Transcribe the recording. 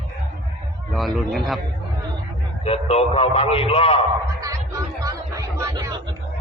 รอลุ้นกันครับ เจ็ดโตเข้าบังอีกรอบ